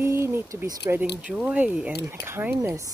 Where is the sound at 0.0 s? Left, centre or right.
Right.